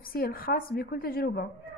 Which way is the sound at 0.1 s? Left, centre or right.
Left.